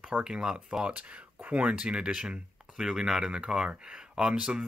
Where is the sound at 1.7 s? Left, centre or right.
Right.